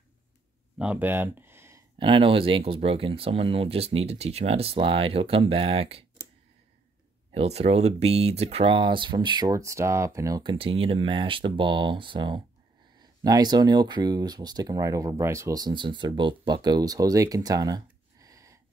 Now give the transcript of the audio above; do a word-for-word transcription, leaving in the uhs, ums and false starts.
Not bad. And I know his ankle's broken. Someone will just need to teach him how to slide. He'll come back. He'll throw the beads across from shortstop, and he'll continue to mash the ball. So, nice Oneil Cruz. We'll stick him right over Bryce Wilson since they're both buckos. Jose Quintana.